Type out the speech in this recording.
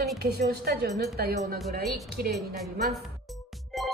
当に化粧下地を塗ったようなぐらい綺麗になります。